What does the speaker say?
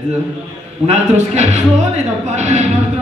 Un altro scherzone da parte del nostro.